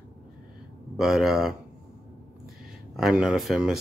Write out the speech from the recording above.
But I'm not a feminist.